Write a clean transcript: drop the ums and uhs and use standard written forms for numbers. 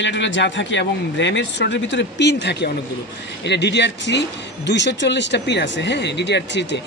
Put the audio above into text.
যা থাকে এবং র্যামের স্লটের ভিতরে পিন থাকে অনেকগুলো। এটা DDR3 240টা পিন আছে, হ্যাঁ, DDR3-তে।